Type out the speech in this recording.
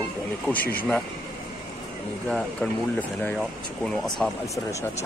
يعني كلشي جمع، يعني كاع كان مولف هنايا تيكونوا أصحاب الفراشات.